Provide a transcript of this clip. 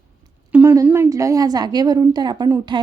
म्हणून म्हटलं ह्या जागेवरून तर आपण उठायला.